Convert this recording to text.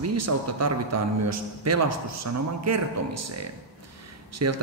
Viisautta tarvitaan myös pelastussanoman kertomiseen. Sieltä.